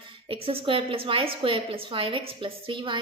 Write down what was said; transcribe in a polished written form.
X square plus y square plus 5x plus 3y.